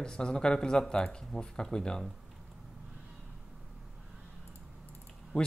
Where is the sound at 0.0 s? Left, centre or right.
Centre.